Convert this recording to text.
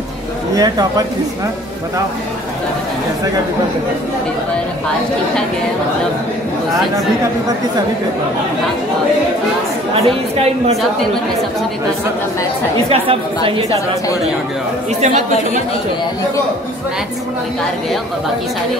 ये है टॉपर कृष्णा, बताओ कैसा क्या पेपर? पेपर आज ठीक ठाक गया, मतलब आज अभी का पेपर कि सभी पेपर? अरे इसका सब पेपर में सबसे बेकार मतलब मैथ्स है। इसका सब सही जाता है, बढ़िया गया। इससे मत बढ़िया नहीं गया, लेकिन मैथ्स बेकार गया और बाकी सारे।